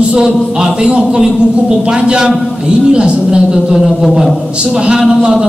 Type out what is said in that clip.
Tengok kau yang kuku pun panjang. Inilah sebenarnya tuan-tuan dan puan-puan. Subhanallah.